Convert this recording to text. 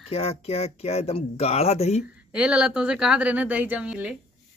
क्या क्या क्या एकदम गाढ़ा दही। ए लला तुमसे कहा रहे ना दही जमी ले।